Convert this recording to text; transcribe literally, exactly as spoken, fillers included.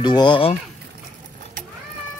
Dua.